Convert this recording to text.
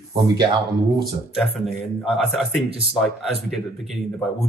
when we get out on the water. Definitely. And I think just like as we did at the beginning of the boat, we'll